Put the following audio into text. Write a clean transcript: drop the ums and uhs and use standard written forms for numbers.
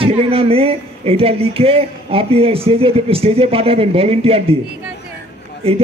ছেলে না মেয়ে এটা লিখে আপনি স্টেজে পাঠাবেন ভলেন্টিয়ার দিয়ে। এটা।